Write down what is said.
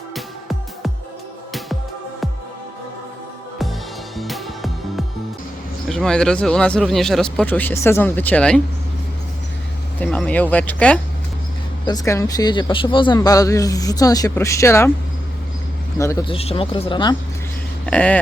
Już, moi drodzy, u nas również rozpoczął się sezon wycieleń. Tutaj mamy jałóweczkę. Teraz Kamil przyjedzie paszowozem, balot już wrzucony się prościela. Dlatego to jeszcze mokro z rana.